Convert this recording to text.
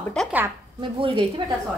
बेटा कैप मैं भूल गई थी बेटा, सॉरी।